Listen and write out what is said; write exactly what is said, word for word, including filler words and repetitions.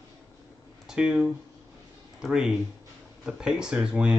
Two, three. The Pacers win.